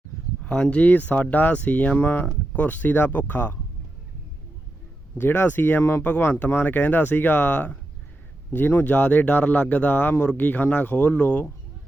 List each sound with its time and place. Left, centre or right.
0.4 s speech: left
0.8 s speech: left
5.1 s speech: left
10.9 s speech: left